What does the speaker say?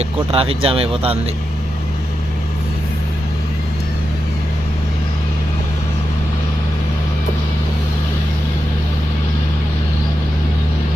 ఎక్కువ traffic jam అయిపోతుంది.